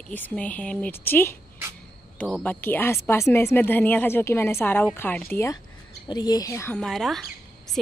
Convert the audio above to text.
इसमें है मिर्ची, तो बाकी आसपास में इसमें धनिया था जो कि मैंने सारा उखाड़ दिया। और ये है हमारा।